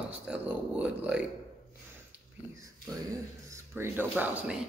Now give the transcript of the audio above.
That little wood like piece. But yeah, it's a pretty dope house, man.